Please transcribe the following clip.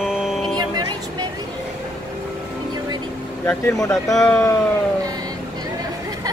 In your marriage maybe? In your wedding? Yakin mau datang?